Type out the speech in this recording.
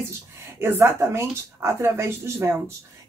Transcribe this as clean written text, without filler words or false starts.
Exatamente através dos ventos.